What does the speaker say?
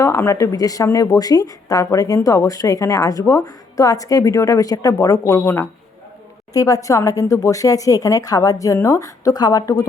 আমরা একটু বিচের সামনে বসি, তারপরে কিন্তু অবশ্যই এখানে আসবো। তো আজকে ভিডিওটা বেশি একটা বড় করব না। দেখতেই পাচ্ছ আমরা কিন্তু বসে আছি এখানে খাবার জন্য। তো খাবারটুকু।